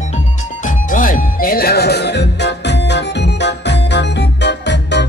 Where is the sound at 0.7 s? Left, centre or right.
Left.